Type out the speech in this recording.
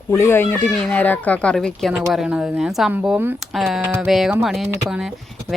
കുളി കഴിഞ്ഞിട്ട് മീൻ നേരാക്കുക, കറി വെക്കുക എന്നൊക്കെ പറയണത്. ഞാൻ സംഭവം വേഗം പണി കഴിഞ്ഞപ്പോൾ അങ്ങനെ.